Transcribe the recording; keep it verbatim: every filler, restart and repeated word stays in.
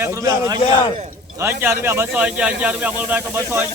એક રૂપિયા, અગિયાર અગિયાર રૂપિયા, બસો અગિયાર, અગિયાર રૂપિયા બોલ ભાઈ, બસો.